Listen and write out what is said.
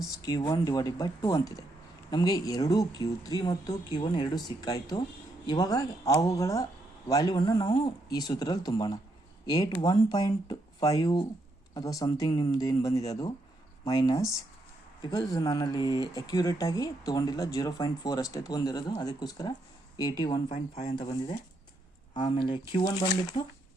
Q1 divided by two ಅಂತಿದೆ. ನಮಗೆ ಎರಡೂ Q3 ಮತ್ತು Q1 ಎರಡು ಸಿಕ್ಕಾಯಿತು. ಇವಾಗ ಅವುಗಳ ವ್ಯಾಲ್ಯೂವನ್ನು ನಾವು ಈ ಸೂತ್ರದಲ್ಲಿ ತುಂಬೋಣ. 81.5 ಅಥವಾ ಸಮಥಿಂಗ್ ನಿಮ್ದು ಏನು ಬಂದಿದೆ ಅದು ಮೈನಸ್, because ನಾನಲ್ಲಿ ಅಕ್ಯುರೇಟಾಗಿ ತೊಗೊಂಡಿಲ್ಲ, 0.4 ಅಷ್ಟೇ ತೊಗೊಂಡಿರೋದು. ಅದಕ್ಕೋಸ್ಕರ 81.5 ಅಂತ ಬಂದಿದೆ. ಆಮೇಲೆ Q1 ಬಂದುಬಿಟ್ಟು.